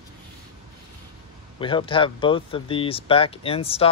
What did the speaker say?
We hope to have both of these back in stock.